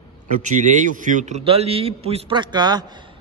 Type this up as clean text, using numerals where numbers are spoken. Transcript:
Eu tirei o filtro dali e pus pra cá.